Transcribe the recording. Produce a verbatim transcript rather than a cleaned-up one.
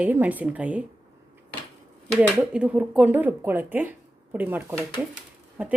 ಮೆಣಸಿನ್ಕಾಯಿ ಇದೆರಡು ಇದು ಹುರ್ಕೊಂಡು ರುಬ್ಕೊಳ್ಳೋಕ್ಕೆ, ಪುಡಿ ಮಾಡ್ಕೊಳ್ಳೋಕ್ಕೆ. ಮತ್ತು.